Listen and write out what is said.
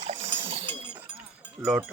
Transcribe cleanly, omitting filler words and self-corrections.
लोट.